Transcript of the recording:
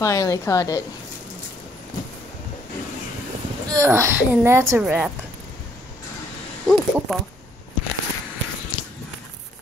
Finally caught it. Ugh, and that's a wrap. Ooh, football.